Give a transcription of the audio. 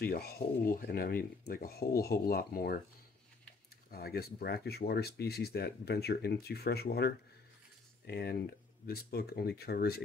A whole, and I mean like a whole lot more, I guess, brackish water species that venture into freshwater. And this book only covers